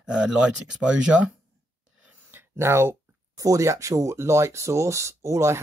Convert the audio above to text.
light exposure. Now, for the actual light source, all I